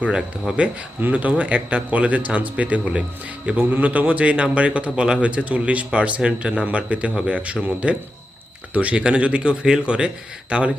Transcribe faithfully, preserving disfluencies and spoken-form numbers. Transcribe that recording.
করে রাখতে হবে ন্যূনতম একটা কলেজে চান্স পেতে হলে। এবং ন্যূনতম যেই নাম্বারের কথা বলা হয়েছে, চল্লিশ পার্সেন্ট নাম্বার পেতে হবে একশোর মধ্যে। তো সেখানে যদি কেউ ফেল করে তাহলে।